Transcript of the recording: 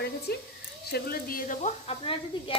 রেখেছি সেগুলো দিয়ে দেবো। আপনারা যদি